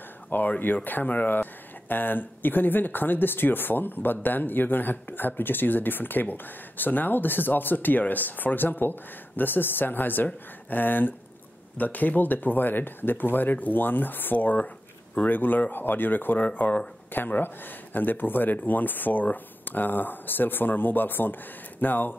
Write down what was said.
or your camera, and you can even connect this to your phone, but then you're going to have to just use a different cable. So now this is also TRS. For example, this is Sennheiser, and the cable they provided one for regular audio recorder or camera, and they provided one for cell phone or mobile phone. Now